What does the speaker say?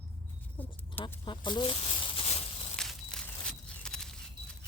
หัก หักเอาเลย